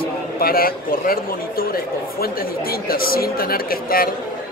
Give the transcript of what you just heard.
Para correr monitores con fuentes distintas sin tener que estar